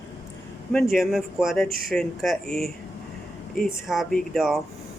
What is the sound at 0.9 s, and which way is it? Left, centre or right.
Speech, centre.